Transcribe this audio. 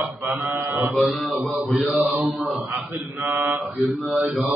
Rabbana. Rabbana, u b'a fɔ ya anw ma. Akhirna. Akhirna, i ka.